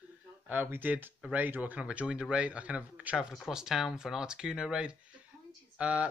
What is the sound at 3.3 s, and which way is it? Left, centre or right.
Speech, centre.